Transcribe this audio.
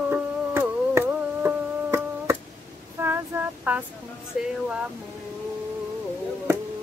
Faz a paz com seu amor.